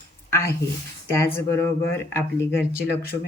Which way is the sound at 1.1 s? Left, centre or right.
Centre.